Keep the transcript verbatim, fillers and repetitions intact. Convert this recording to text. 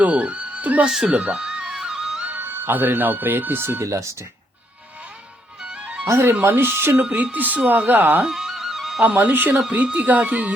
ತುಂಬಾ ಸುಲಭ, ಆದರೆ ನಾವು ಪ್ರಯತ್ನಿಸುವುದಿಲ್ಲ ಅಷ್ಟೇ. ಆದರೆ ಮನುಷ್ಯನು ಪ್ರೀತಿಸುವಾಗ ಆ ಮನುಷ್ಯನ ಪ್ರೀತಿಗಾಗಿ.